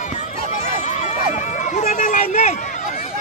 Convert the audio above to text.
Kuda na line nei.